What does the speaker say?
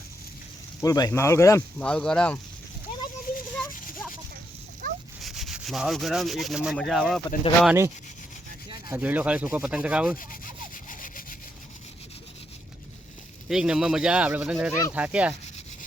બોલ ભાઈ, માહોલ ગરમ? માહોલ ગરમ. માહોલ ગરમ, એક નંબર મજા આવે પતંગ ચગાવવાની. આ જોઈ લો ખાલી, છોકરો પતંગ ચગાવે, એક નંબર મજા આવે. આપણે પતંગ ચગાવતા થાક્યા.